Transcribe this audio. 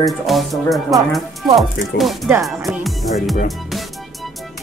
It's all silver, like the one I have. That's pretty cool. Well, duh, I mean. Alrighty, bro.